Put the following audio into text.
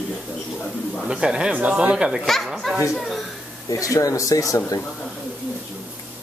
Look at him. Don't look at the camera. He's trying to say something.